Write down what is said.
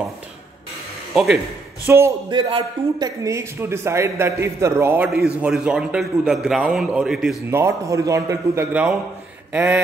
Okay, so there are two techniques to decide that if the rod is horizontal to the ground or it is not horizontal to the ground. And